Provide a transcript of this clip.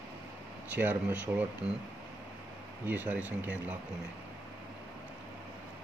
4 में 16 टन, ये सारी संख्याएं लाखों में।